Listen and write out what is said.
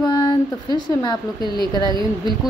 तो फिर से मैं आप लोग के लिए लेकर आ गई हूँ बिल्कुल।